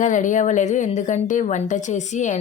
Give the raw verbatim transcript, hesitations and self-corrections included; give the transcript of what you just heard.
Ready అవ్వలేదు, ఎందుకంటే వంట చేసి.